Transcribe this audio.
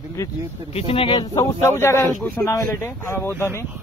କିଛି ନାଇଁ, ସବୁ ଜାଗାରେ ସୁନା ମିଲେ ଏଠି। ଆମେ ବହୁତ ଧନୀ।